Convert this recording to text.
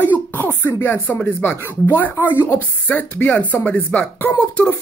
Are you cussing behind somebody's back? Why are you upset behind somebody's back? Come up to the